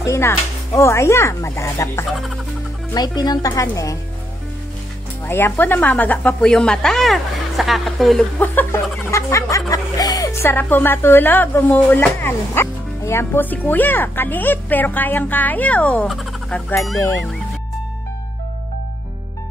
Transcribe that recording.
Sina? Oh, ayan, madadapa. May pinuntahan eh. Oh, ayan po, namamaga pa po yung mata. Sa kakatulog po. Sarap po matulog, umuulan. Ayan po si Kuya, kaliit pero kayang-kaya oh. Kagaling.